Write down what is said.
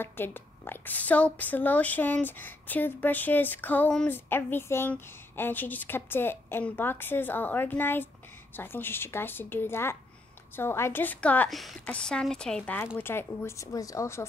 Collected like soaps, lotions, toothbrushes, combs, everything, and she just kept it in boxes all organized. So I think you guys should do that. So I just got a sanitary bag, which was also